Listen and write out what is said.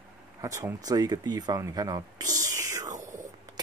它从这一个地方，你看到。